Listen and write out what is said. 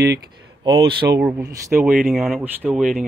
Oh, so we're still waiting on it. We're still waiting.